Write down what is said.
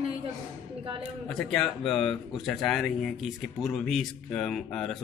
नहीं जब निकाले उनको। अच्छा, क्या कुछ चर्चाएं रही हैं कि इसके पूर्व भी इस रसोई